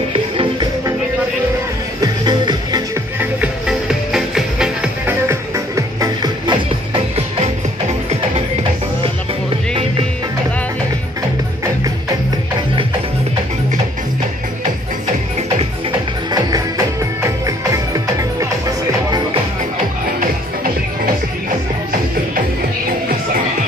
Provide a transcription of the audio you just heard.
Lamborghini, Ferrari.